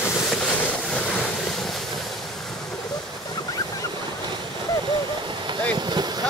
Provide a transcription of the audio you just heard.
Hey.